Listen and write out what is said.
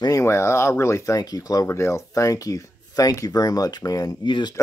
Anyway, I really thank you, Cloverdale. Thank you. Thank you very much, man. You just